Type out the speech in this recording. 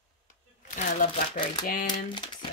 And I love blackberry jam. So.